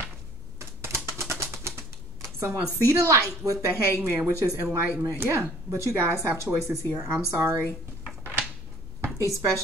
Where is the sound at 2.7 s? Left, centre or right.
Right.